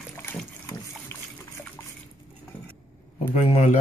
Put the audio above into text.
I'll bring my